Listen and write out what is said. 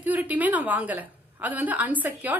செக்யூரிட்டியுமே நான் வாங்கல, அது வந்து அன்செக்யூர்ட்.